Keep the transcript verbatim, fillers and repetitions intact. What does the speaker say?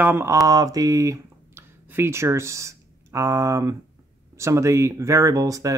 Some of the features, um, some of the variables that